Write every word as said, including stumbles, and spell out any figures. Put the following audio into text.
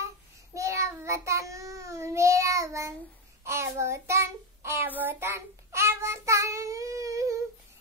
मेरा वतन, मेरा वन, ए वतन, ए वतन, ए वतन।